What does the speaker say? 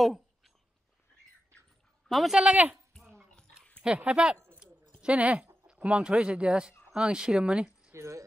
ꯃꯥꯃ ꯆꯠꯂꯒꯦ꯫ ꯍꯦ, ꯍꯥꯏ ꯐꯥꯏꯚ꯫ ꯁꯤꯅꯦ, ꯍꯨꯃꯥꯡ ꯊꯣꯛꯂꯛꯏꯁꯦ ꯑꯁ, ꯑꯉꯥꯡ ꯁꯤꯔꯝꯃꯅꯤ꯫